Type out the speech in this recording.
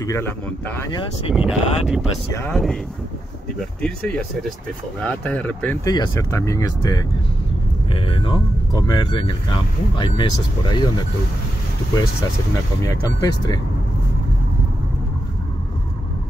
Subir a las montañas y mirar y pasear y divertirse y hacer fogatas de repente y hacer también ¿no? Comer en el campo. Hay mesas por ahí donde tú puedes hacer una comida campestre.